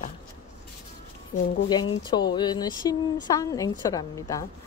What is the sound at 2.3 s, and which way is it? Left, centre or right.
A woman's voice, centre.